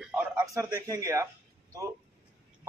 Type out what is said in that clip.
और अक्सर देखेंगे आप तो।